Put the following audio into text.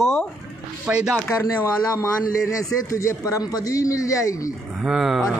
पैदा करने वाला मान लेने से तुझे परम पदवी मिल जाएगी। हाँ। और।